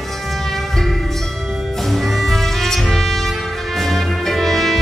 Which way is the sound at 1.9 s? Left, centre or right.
Centre.